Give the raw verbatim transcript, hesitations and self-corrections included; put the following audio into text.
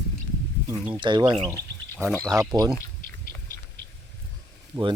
Mm, Taiwan, oh. Kuha ng kahapon. Buwan.